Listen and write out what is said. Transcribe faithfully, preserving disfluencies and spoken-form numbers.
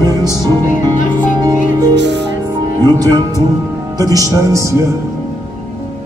Penso e o tempo da distância.